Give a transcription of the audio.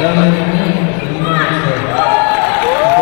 В данный момент занимается.